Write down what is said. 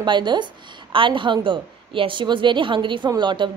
By this. And hunger. Yes, she was very hungry from lot of